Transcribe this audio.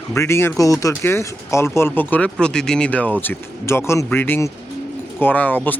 ব্রিডিংয়ের কবুতরকে অল্প অল্প করে প্রতিদিনই দেওয়া উচিত। যখন ব্রিডিং করার অবস্থা।